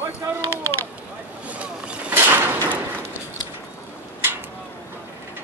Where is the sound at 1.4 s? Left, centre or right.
Centre.